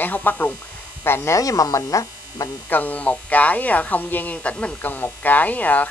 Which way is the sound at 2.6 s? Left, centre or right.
Left.